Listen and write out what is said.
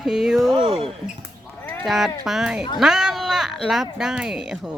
พิว จัดไปนั่นละรับได้โอ้โห